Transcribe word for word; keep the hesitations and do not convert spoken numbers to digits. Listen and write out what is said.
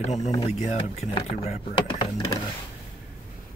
I don't normally get out of a Connecticut wrapper, and uh,